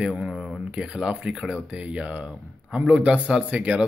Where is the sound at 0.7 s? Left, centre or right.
Centre.